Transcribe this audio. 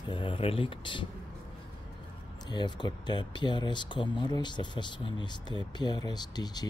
Relikt. I've got the PRS core models. The first one is the PRS DG